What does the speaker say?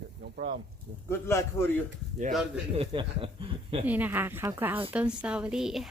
No problem. Good luck for you. Yeah. Garden. นี่นะคะ เขาก็เอาต้นสตรอเบอรี่